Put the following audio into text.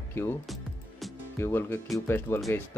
Q बोल के Q paste बोल के।